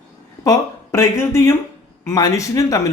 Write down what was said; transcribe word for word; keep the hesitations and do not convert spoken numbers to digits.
അപ്പോൾ പ്രകൃതിയും മനുഷ്യനും തമ്മിൽ.